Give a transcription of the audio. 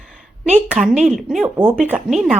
నీ కన్నీళ్ళు, నీ ఓపిక, నీ